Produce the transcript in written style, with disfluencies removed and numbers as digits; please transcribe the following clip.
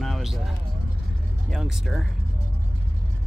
When I was a youngster.